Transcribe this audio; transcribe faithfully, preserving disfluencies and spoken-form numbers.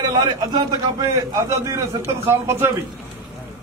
लारे अजा तक आपे आजादी रे सत्तर साल पछे भी।